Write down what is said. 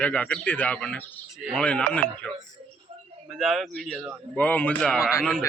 ભેગા કરી દીધા આપણને, મળીને આનંદ થયો. મજા આવે વિડીયો? બહુ મજા આવે, આનંદ.